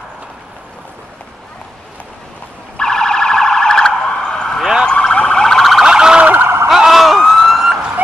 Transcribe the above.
Yep. Uh-oh! Uh-oh!